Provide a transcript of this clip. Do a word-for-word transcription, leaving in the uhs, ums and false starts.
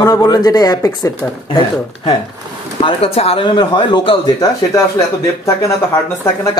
মনে বললেন যেটা অ্যাপেক্স এরটা, তাই তো? হ্যাঁ, আর একটা হচ্ছে আর এম এম এর হয় লোকাল, যেটা সেটা আসলে এত ডেপথ থাকে না, এত হার্ডনেস থাকে না।